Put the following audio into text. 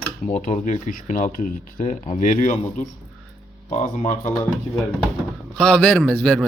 Motor diyor ki 3600 litre. Ha, veriyor mudur? Bazı markalarınki vermiyor. Ha, vermez vermez.